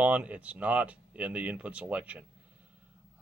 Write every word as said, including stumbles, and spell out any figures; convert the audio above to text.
On, it's not in the input selection.